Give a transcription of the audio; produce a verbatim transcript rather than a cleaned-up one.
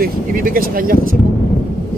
Ibibigay sa kanya kasi.